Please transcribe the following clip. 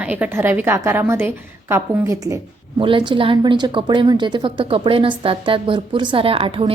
एका ठराविक आकारामध्ये कापून घेतले. मुलांचे लहानपणीचे कपडे म्हणजे ते फक्त कपडे नसतात, त्यात भरपूर साऱ्या आठवणी.